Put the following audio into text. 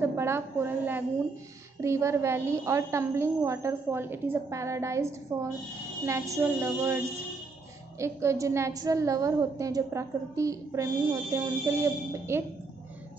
बड़ा coral lagoon, river valley और tumbling waterfall. It is a paradise for natural lovers. एक जो natural lover होते हैं, जो प्रकृति प्रेमी होते हैं, उनके लिए एक।